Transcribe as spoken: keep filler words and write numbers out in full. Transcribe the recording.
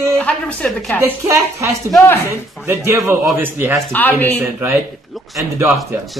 one hundred percent the cat. The cat has to be No. innocent. The devil obviously has to be I mean- innocent, right? And the doctor.